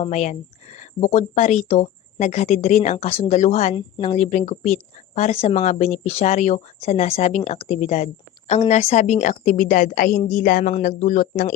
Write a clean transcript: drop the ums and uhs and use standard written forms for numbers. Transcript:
Mamamayan. Bukod pa rito, naghatid rin ang kasundaluhan ng libreng gupit para sa mga benepisyaryo sa nasabing aktibidad. Ang nasabing aktibidad ay hindi lamang nagdulot ng